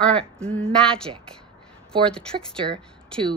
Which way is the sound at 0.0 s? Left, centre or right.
Centre.